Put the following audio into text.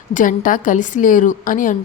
జంట కలిసి లేరు అని.